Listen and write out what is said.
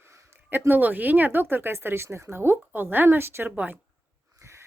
Етнологиня, докторка історичних наук Олена Щербань.